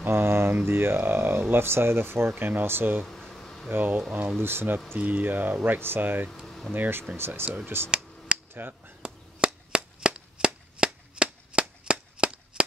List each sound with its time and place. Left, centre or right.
0.0 s a sound: right
0.7 s speech: right
2.3 s speech: right
2.6 s speech: right
3.0 s a sound: centre
3.7 s speech: right
4.9 s speech: right
6.4 s a sound: centre
7.2 s speech: right
8.5 s speech: right
9.0 s cap gun: right
11.8 s a sound: centre